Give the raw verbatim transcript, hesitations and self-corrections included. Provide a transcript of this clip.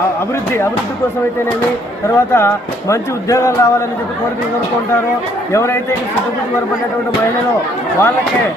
అభివృద్ధి అభివృద్ధి కోసం అయితేనేమి, తర్వాత మంచి ఉద్యోగాలు రావాలని చెప్పి కోరికలు కోరుకుంటారు. ఎవరైతే ఈ సిద్ధపూజ కోరుకున్నటువంటి మహిళలు వాళ్ళకే.